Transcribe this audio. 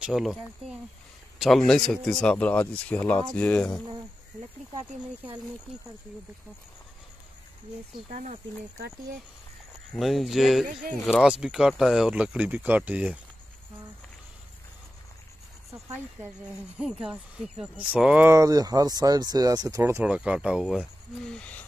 चलो। चलते हैं। चल नहीं सकती साहब, आज इसकी हालात ये हैं। लकड़ी काटी मेरे ख्याल में की करती है, देखो ये सुल्ताना आपी ने काटी है। नहीं, ये ग्रास भी काटा है और लकड़ी भी काटी है। हाँ, सफाई कर रहे हैं घास की। सारे हर साइड से ऐसे थोड़ा थोड़ा काटा हुआ है।